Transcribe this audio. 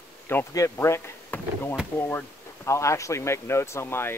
Don't forget brick going forward. I'll actually make notes on my